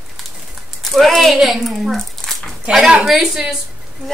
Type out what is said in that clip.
We're eating. I got Reese's.